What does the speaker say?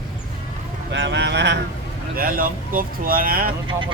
มามามาเดี๋ยวหลงกรุ๊ปทัวร์นะ